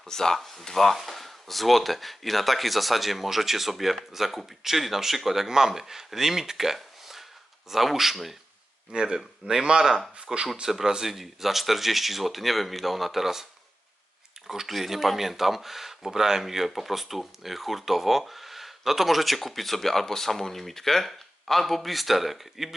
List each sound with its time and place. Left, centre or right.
0.1 s speech: centre
0.3 s speech: centre
6.7 s a sound: centre
7.7 s speech: centre
8.9 s speech: right; by 13.4 s centre
14.4 s speech: centre